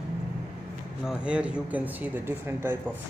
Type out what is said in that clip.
Now here you can see the different type of